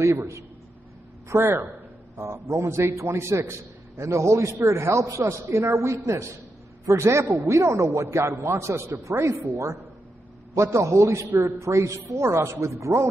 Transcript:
Believers. Prayer, Romans 8:26. And the Holy Spirit helps us in our weakness. For example, we don't know what God wants us to pray for, but the Holy Spirit prays for us with groanings.